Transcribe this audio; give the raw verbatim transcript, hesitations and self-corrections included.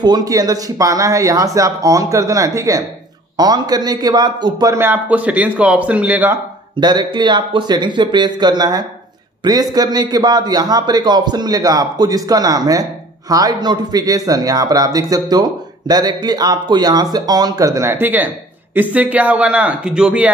Phone के अंदर छिपाना है, यहाँ से आप ऑन कर देना है, ठीक है। ऑन करने के बाद ऊपर में आपको सेटिंग्स का ऑप्शन मिलेगा, डायरेक्टली आपको सेटिंग्स पे प्रेस करना है। प्रेस करने के बाद यहाँ पर एक ऑप्शन मिलेगा आपको जिसका नाम है हाइड नोटिफिकेशन। यहाँ पर आप देख सकते हो, डायरेक्टली आपको यहाँ से ऑन कर देना है, ठीक है। इससे क्या होगा ना कि जो भी